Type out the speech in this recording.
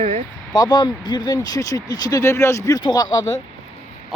Evet. Babam birden ikiye çekti. İkide debriyaj bir tokatladı.